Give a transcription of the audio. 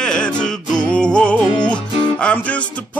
to go. I'm just a